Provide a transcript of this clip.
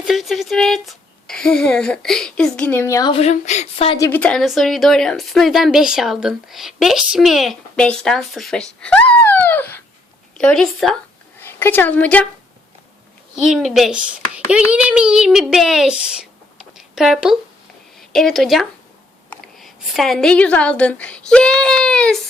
Evet. Üzgünüm yavrum. Sadece bir tane soruyu doğru yapmışsın. O yüzden 5 aldın. 5 mi? 5'ten 0. Larissa. Kaç aldım hocam? 25. Ya yine mi 25? Purple. Evet hocam. Sen de 100 aldın. Yes.